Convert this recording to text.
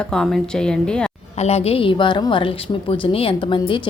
Comment చేయండి. అలాగే ఈ వారం వరలక్ష్మి పూజని ఎంతమంది